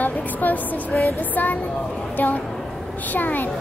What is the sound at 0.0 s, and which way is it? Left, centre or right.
Music, left.